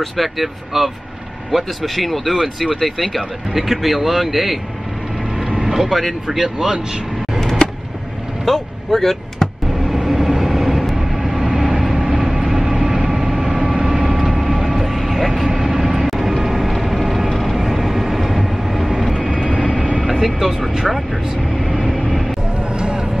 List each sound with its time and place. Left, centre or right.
0.0 s speech: centre
5.4 s vehicle: centre
5.9 s speech: centre
8.5 s vehicle: centre
9.8 s vehicle: centre
11.2 s vehicle: centre
11.7 s train: centre
13.0 s vehicle: right; by 19.1 s centre
19.5 s vehicle: left
20.0 s vehicle: centre
22.7 s a sound: right